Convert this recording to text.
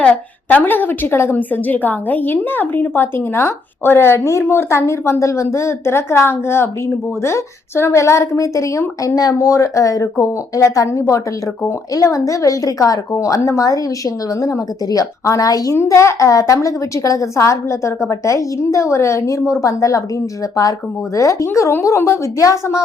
தமிழக வெற்றி கழகம் செஞ்சிருக்காங்க. என்ன அப்படின்னு பார்த்தீங்கன்னா, ஒரு நீர்மோர் தண்ணீர் பந்தல் வந்து திறக்கிறாங்க அப்படின்னும் போது, ஸோ நம்ம எல்லாருக்குமே தெரியும் என்ன மோர் இருக்கும், இல்லை தண்ணி பாட்டில் இருக்கும், இல்லை வந்து வெள்ளரிக்காய் இருக்கும், அந்த மாதிரி விஷயங்கள் வந்து நமக்கு தெரியும். ஆனால் இந்த தமிழக வெற்றி கழக சார்பில் திறக்கப்பட்ட இந்த ஒரு நீர்மோர் பந்தல் அப்படின்றத பார்க்கும்போது இங்க ரொம்ப ரொம்ப வித்தியாசமா.